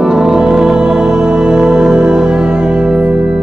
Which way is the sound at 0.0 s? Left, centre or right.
Centre.